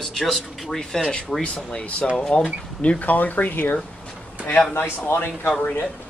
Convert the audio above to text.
Just refinished recently, so all new concrete here. They have a nice awning covering it.